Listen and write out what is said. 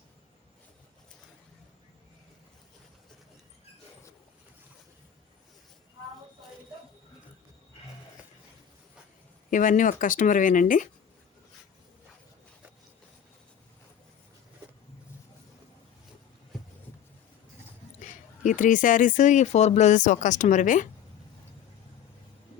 ఇవన్నీ ఒక కస్టమర్వేనండి. ఈ 3 శారీస్, ఈ 4 బ్లౌజెస్ ఒక కస్టమర్వే.